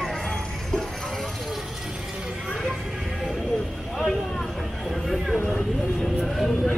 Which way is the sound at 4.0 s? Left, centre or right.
Centre.